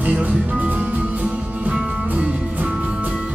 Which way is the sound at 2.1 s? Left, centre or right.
Right.